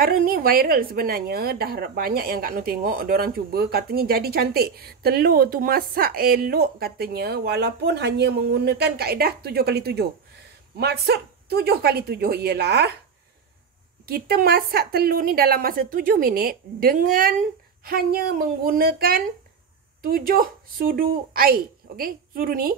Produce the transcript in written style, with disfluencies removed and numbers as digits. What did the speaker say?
Cara ni viral sebenarnya. Dah banyak yang Kak Noh tengok, orang cuba, katanya jadi cantik. Telur tu masak elok katanya, walaupun hanya menggunakan kaedah 7x7. Maksud 7x7 ialah kita masak telur ni dalam masa 7 minit dengan hanya menggunakan 7 sudu air. Okey, sudu ni.